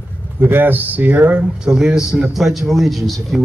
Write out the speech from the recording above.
We've asked Sierra to lead us in the Pledge of Allegiance, if you